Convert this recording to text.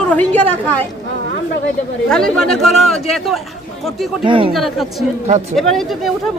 রোহিঙ্গারা খায়, তাহলে মনে করো যে এত কোটি কোটি রোহিঙ্গারা খাচ্ছে। খাচ্ছে। এবার এটা নিয়ে উঠাবো।